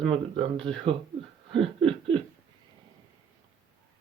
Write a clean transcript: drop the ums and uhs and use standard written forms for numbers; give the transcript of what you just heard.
Andrew.